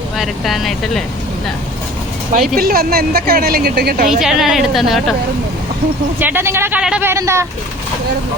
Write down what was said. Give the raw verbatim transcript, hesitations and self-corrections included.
വരട്ടാനായിട്ടല്ലേ? ഇതാ. വൈപ്പിൽ വന്ന എന്തൊക്കെ വേണേലും കിട്ടും കേട്ടോ. ഈ ചേട്ടനാണ് എടുത്തത് കേട്ടോ. ചേട്ടാ, നിങ്ങളുടെ കടയുടെ പേരെന്താ?